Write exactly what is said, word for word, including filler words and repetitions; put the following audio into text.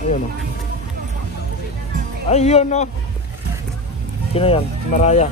Ayun oh. Ayun oh. Sino yan? Si Maraya.